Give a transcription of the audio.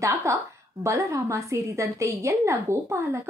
ಬಲರಾಮ ಸೇರಿದಂತೆ ಎಲ್ಲ ಗೋಪಾಲಕ.